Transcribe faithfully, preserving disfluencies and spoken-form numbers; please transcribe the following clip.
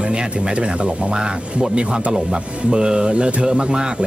เรื่องนี้ถึงแม้จะเป็นหนังตลกมากๆ บทมีความตลกแบบเบอร์เลอะเทอะมากๆเลย